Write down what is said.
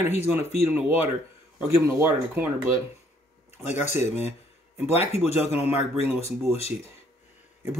He's going to feed him the water or give him the water in the corner. But like I said, man, and black people joking on Mike Breland with some bullshit. And